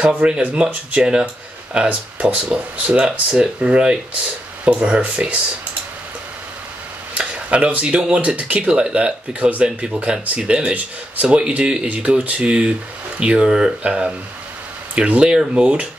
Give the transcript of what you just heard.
Covering as much of Jenna as possible. So that's it right over her face. And obviously you don't want it to keep it like that because then people can't see the image. So what you do is you go to your layer mode.